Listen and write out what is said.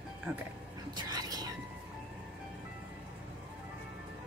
Okay, try it again.